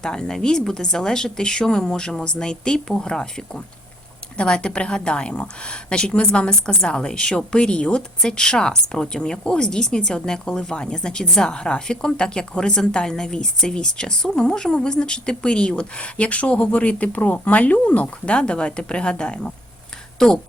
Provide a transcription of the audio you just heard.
Вісь буде залежати, що ми можемо знайти по графіку. Давайте пригадаємо. Значить, ми з вами сказали, що період – це час, протягом якого здійснюється одне коливання. Значить, за графіком, так як горизонтальна вісь – це вісь часу, ми можемо визначити період. Якщо говорити про малюнок, да, давайте пригадаємо, то